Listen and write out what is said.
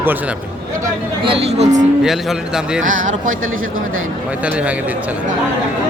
বলছেন আপনি? এটা 42 বলছি। 42 অলরেডি দাম দিয়ে দিচ্ছে। হ্যাঁ, আর 45-এর কমে দেয় না। 45 ভেঙে দিচ্ছে না।